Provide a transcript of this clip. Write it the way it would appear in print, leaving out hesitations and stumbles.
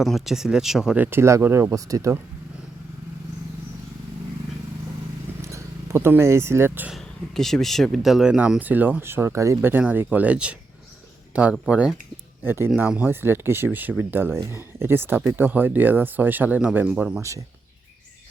হচ্ছে সিলেট শহরে টিলাগড়ে অবস্থিত। প্রথমে এই সিলেট কৃষি বিশ্ববিদ্যালয়ের নাম ছিল সরকারি ভেটেরিনারি কলেজ, তারপরে এটির নাম হয় সিলেট কৃষি বিশ্ববিদ্যালয়। এটি স্থাপিত হয় 2006 সালে নভেম্বর মাসে।